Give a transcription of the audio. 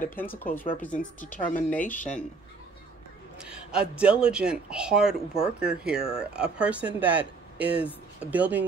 Of Pentacles represents determination. A diligent, hard worker here, a person that is building